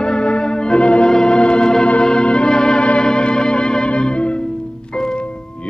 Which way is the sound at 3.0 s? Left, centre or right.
Left.